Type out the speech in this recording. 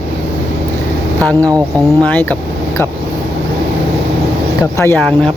ทางเงาของไม้กับผ้ายางนะครับ